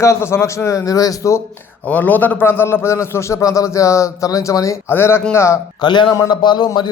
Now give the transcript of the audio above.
అధికారులతో సమీక్ష నిర్వహిస్తూ లోతట్టు ప్రాంతాల్లో ప్రజలను సురక్షిత ప్రాంతాలకు తరలించమని, అదే రకంగా కళ్యాణ మండపాలు మరియు.